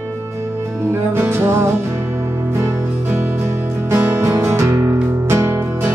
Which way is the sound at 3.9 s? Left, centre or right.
Right.